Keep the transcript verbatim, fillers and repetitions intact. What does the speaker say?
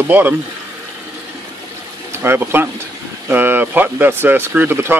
The bottom, I have a plant uh, pot that's uh, screwed to the top.